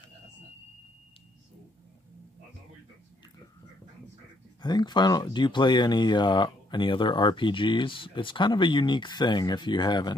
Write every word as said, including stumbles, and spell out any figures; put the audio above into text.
I think Final... Do you play any, uh, any other R P Gs? It's kind of a unique thing if you haven't.